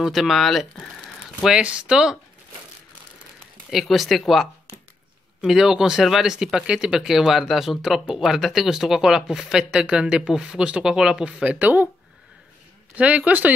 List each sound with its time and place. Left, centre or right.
0.0 s speech: centre
1.4 s speech: centre
3.7 s speech: centre
12.9 s speech: centre